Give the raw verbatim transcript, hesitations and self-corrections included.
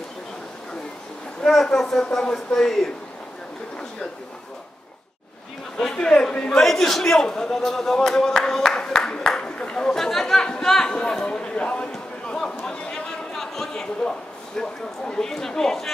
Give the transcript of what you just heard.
Спрятался там и стоит. Быстрее вперед! Да иди ж лево! Да, да, да, да, давай, давай, давай, давай.